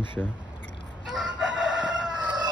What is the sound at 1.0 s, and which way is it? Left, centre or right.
Chicken, centre.